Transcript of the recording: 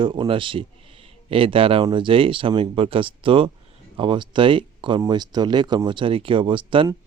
79 এই ধারা অনুযায়ী সাময়িক বরখাস্ত অবস্থায় কর্মস্থলে কর্মচারীকে অবস্থান।